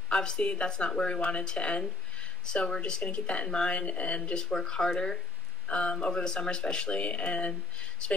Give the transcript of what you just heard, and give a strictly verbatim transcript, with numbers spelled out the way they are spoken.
Obviously, that's not where we wanted to end. So we're just gonna keep that in mind and just work harder um, over the summer especially, and just make